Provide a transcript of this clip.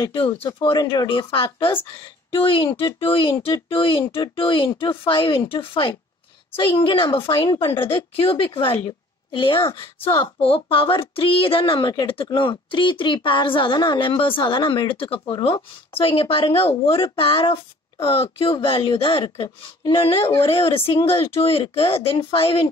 2. So 400 உடைய factors 2 into 2 into 2 into 2 into 5 into 5. So இங்கே நம்ம ஃபைண்ட் பண்ணுறது கியூபிக் வேல்யூ இல்லையா? ஸோ அப்போது பவர் 3 தான் நமக்கு எடுத்துக்கணும். 3 3 பேர்ஸாக தான் நான் நம்பர்ஸாக தான் நம்ம எடுத்துக்க போகிறோம். ஸோ இங்கே பாருங்கள், ஒரு pair of cube value தான் இருக்குது. இன்னொன்று ஒரே ஒரு சிங்கிள் 2 இருக்குது. தென் 5.